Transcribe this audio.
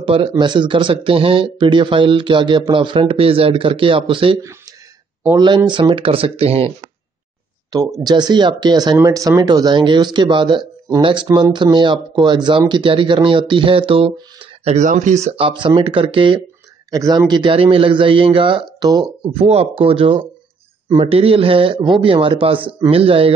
पर मैसेज कर सकते हैं। PDF file के आगे अपना front page add करके आप उसे ऑनलाइन सबमिट कर सकते हैं। तो जैसे ही आपके असाइनमेंट सबमिट हो जाएंगे उसके बाद नेक्स्ट मंथ में आपको एग्ज़ाम की तैयारी करनी होती है। तो एग्ज़ाम फ़ीस आप सबमिट करके एग्ज़ाम की तैयारी में लग जाइएगा, तो वो आपको जो मटेरियल है वो भी हमारे पास मिल जाएगा।